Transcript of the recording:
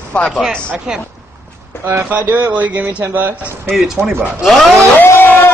$5. I can't. If I do it, will you give me $10? Maybe $20. Oh!